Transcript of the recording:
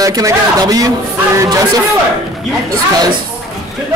Can I get a W for Joseph? Just cause.